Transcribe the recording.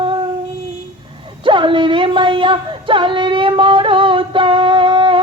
চল রে মাইয়া, চল রে মরদ।